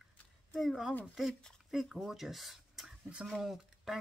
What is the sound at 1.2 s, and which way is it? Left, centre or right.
Speech, centre.